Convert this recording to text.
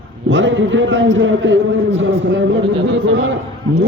వారికి కేటాయించిన యొక్క 20 నిమిషాల సమయంలో ముగ్గురు కూడా.